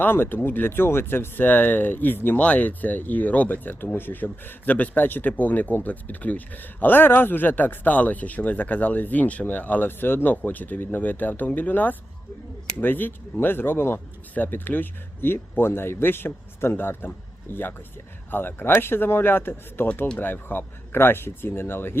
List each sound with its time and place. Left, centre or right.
0.0 s speech: left